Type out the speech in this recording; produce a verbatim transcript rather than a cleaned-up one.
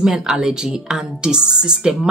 Allergy and the systematic.